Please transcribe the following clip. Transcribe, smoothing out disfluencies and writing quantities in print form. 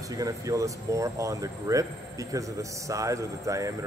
You're gonna feel this more on the grip because of the size or the diameter.